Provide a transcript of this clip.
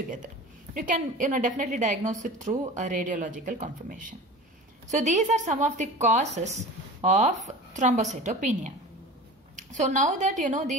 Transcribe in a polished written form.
Together. You can definitely diagnose it through a radiological confirmation. So these are some of the causes of thrombocytopenia. So now that you know these